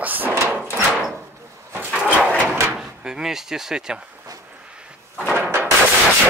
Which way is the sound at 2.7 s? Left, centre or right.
Centre.